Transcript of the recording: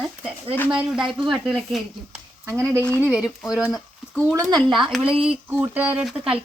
ഒരുമാതിരി ഉടായ്പ പാട്ടുകളൊക്കെ ആയിരിക്കും. അങ്ങനെ ഡെയിലി വരും ഓരോന്ന്. സ്കൂളിൽ നിന്നല്ല, ഇവള് ഈ കൂട്ടുകാരുടെ അടുത്ത്.